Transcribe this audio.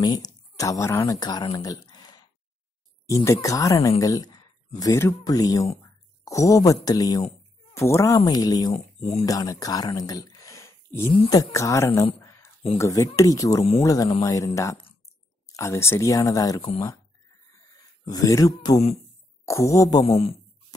தவறான காரணங்கள். இந்த காரணங்கள் வெறுப்புலையும் கோபத்திலையும் பொறாமையிலையும் உண்டான காரணங்கள். இந்த காரணம் உங்கள் வெற்றிக்கு ஒரு மூலதனமாக இருந்தால் அது சரியானதாக இருக்குமா? வெறுப்பும் கோபமும்.